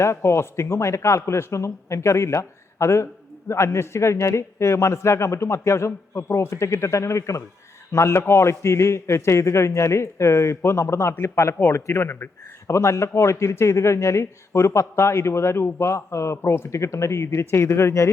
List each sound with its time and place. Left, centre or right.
0.0 s a man's voice: left